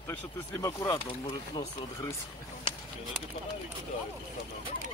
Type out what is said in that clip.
Так что ты с ним аккуратно, он может нос отгрызть. Эти фонарики, да, это самое.